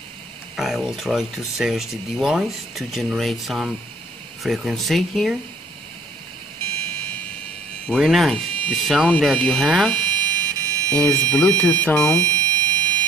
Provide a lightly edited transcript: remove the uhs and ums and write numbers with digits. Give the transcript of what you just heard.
I will try to search the device to generate some frequency here. Very nice. The sound that you have is Bluetooth sound.